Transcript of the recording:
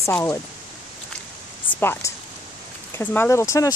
Solid spot. Because my little tennis